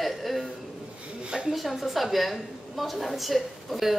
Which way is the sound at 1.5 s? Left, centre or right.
Centre.